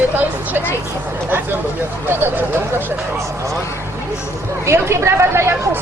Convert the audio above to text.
To jest trzecie miejsce, tak? No dobrze, to proszę bardzo. Wielkie brawa dla Jakuba.